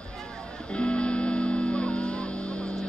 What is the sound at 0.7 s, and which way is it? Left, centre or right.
Music, left.